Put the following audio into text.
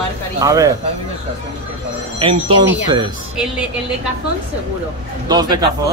A ver. Entonces. El de cazón seguro. Dos de cazón.